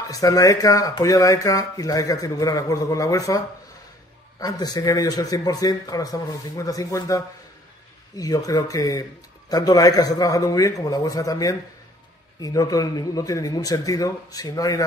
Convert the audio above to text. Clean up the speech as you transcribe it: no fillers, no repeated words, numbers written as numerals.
Está en la ECA, apoya a la ECA y la ECA tiene un gran acuerdo con la UEFA. Antes tenían ellos el 100%, ahora estamos en un 50-50 y yo creo que tanto la ECA está trabajando muy bien como la UEFA también y no tiene ningún sentido si no hay una.